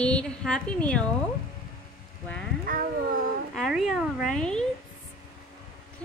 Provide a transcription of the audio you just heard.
Happy Meal. Wow. Ariel, right?